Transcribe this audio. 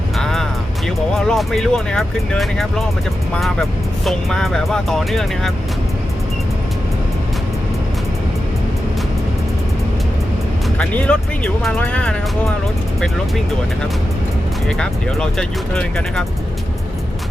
พี่ก็บอกว่ารอบไม่ร่วงนะครับ ขึ้นเนินนะครับ รอบมันจะมาแบบส่งมาแบบว่าต่อเนื่องนะครับ คันนี้รถวิ่งอยู่ประมาณ105นะครับ เพราะว่ารถเป็นรถวิ่งด่วนนะครับโอเคครับ เดี๋ยวเราจะยูเทิร์นกันนะครับ